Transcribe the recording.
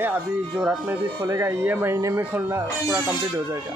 अभी जोरहाट में भी खोलेगा, ये महीने में खोलना पूरा कंप्लीट हो जाएगा।